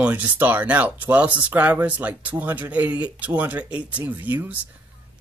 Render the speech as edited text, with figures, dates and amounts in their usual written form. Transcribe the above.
Only just starting out. 12 subscribers, like 288, 218 views.